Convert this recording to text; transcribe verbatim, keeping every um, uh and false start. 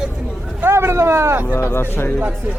আমরা রাজশাহী।